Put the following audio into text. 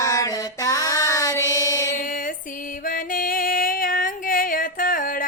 તારે. શિવને અંગે.